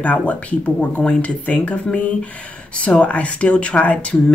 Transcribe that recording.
About what people were going to think of me. So I still tried to